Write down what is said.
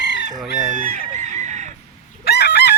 So, ayan.